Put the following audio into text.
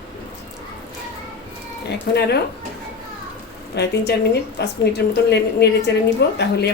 এখন আরও প্রায় 3-4 মিনিট 5 মিনিটের মতন নেড়ে চেড়ে নিব, তাহলে।